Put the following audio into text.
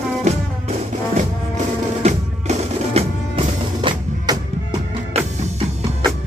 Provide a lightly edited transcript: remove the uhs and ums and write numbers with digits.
(no speech)